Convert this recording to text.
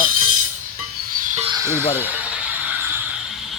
இது பாருங்க.